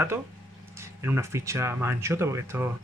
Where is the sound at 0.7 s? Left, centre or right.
Centre.